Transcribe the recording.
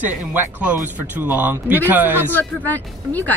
Sit in wet clothes for too long. Maybe because help prevent from you guys.